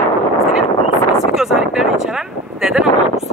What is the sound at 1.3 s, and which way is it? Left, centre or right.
Speech, centre.